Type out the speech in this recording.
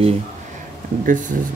This is.